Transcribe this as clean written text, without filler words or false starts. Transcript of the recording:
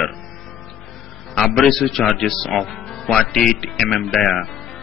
Abrasive charges of 48 mm dia.